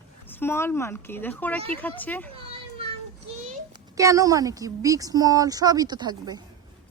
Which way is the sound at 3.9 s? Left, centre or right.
Centre.